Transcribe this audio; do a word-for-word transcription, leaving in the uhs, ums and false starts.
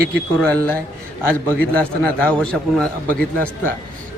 एक एक करू आलेला आहे. आज बघितलं असताना, दहा वर्षापूर्वी बघितलं असता.